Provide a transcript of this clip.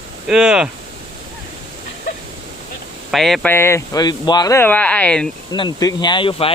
เออ ไปบอกเด้อว่าไอ้นั่นตึกแหอยู่ไฟ